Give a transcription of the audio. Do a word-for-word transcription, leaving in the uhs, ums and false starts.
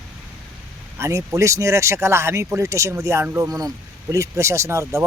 आणि पोलीस निरीक्षकाला आम्ही पोलीस स्टेशनमध्ये आणलो म्हणून पोलीस प्रशासनावर दबाव.